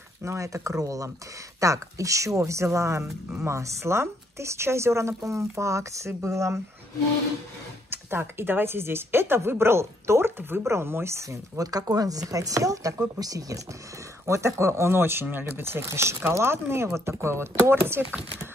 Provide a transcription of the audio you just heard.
Но это к роллам. Так, еще взяла масло. Тысяча озер, оно, по-моему, по акции было. Так, и давайте здесь. Это выбрал торт, выбрал мой сын. Вот какой он захотел, такой пусть и ест. Вот такой, он очень любит всякие шоколадные. Вот такой вот тортик.